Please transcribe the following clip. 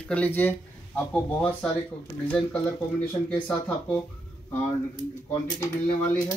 कर लीजिए, आपको बहुत सारे design colour combination के साथ आपको क्वांटिटी मिलने वाली है।